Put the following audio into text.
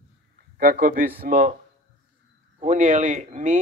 Kako bismo unijeli mir.